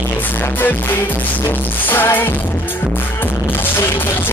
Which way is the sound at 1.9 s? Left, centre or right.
Left.